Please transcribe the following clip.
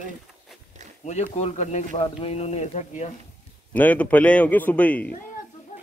मुझे कॉल करने के बाद में इन्होंने ऐसा किया। नहीं तो पहले ही होगी सुबह ही।